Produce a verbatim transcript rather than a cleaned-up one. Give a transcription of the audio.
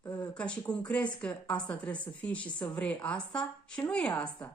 Ca și cum crezi că asta trebuie să fie și să vrei asta și nu e asta.